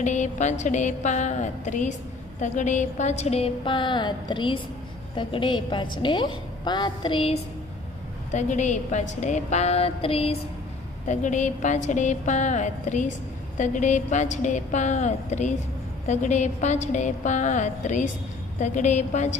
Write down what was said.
તગડે પાંચડે 35, તગડે પાંચડે 35, તગડે પાંચડે 35, તગડે પાંચડે 35, તગડે પાંચડે 35, તગડે પાંચડે 35, તગડે પાંચડે 35, તગડે પાંચ.